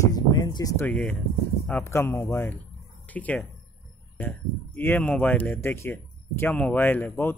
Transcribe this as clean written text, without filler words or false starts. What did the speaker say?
Main चीज़ तो ये है आपका मोबाइल, ठीक है। ये मोबाइल है, देखिए क्या मोबाइल है, बहुत।